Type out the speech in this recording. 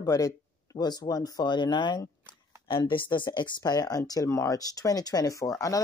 But it was $149, and this doesn't expire until March 2024. Another